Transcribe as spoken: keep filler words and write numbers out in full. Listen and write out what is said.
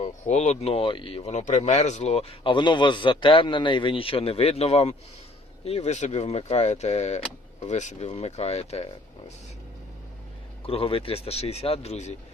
Холодно, і воно примерзло, а воно у вас затемнене, і ви нічого не видно вам. І ви собі вмикаєте, ви собі вмикаєте ось круговий триста шістдесят, друзі.